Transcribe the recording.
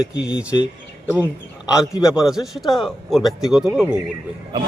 কি গিয়েছে এবং আর কি ব্যাপার আছে সেটা ওর ব্যক্তিগত ও বলবে।